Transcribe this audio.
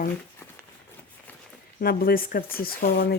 На блискавці схований.